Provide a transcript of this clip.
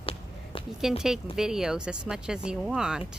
You can take videos as much as you want.